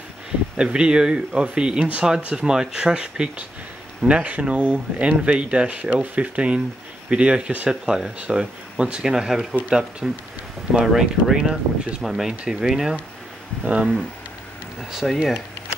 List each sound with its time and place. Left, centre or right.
0.6 s speech: centre
9.1 s speech: centre
14.9 s speech: centre